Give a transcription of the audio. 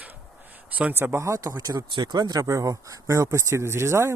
Сонця багато, хоча тут цей клен, треба його, ми його постійно зрізаємо.